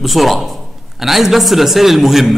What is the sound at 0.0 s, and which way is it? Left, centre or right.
A man's voice, centre.